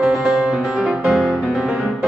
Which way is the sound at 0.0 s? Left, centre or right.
Centre.